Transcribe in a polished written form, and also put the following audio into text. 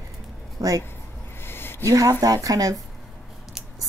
Like, you have that kind of